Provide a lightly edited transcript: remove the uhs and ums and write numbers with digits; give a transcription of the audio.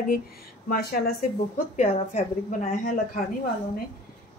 माशाल्लाह से बहुत प्यारा फैब्रिक बनाया है लखानी वालों ने।